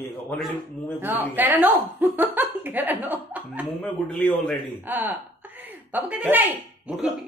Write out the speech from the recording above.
Already मुंह में गुठली। कह रहा नो, कह रहा नो, मुंह में गुठली ऑलरेडी। हाँ, बाबू कहते नहीं। गुटखा।